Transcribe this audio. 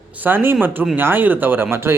சனி மற்றும் ஞாயிறு தவிர மற்ற